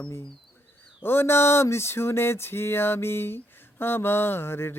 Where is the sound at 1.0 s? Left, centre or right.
Left.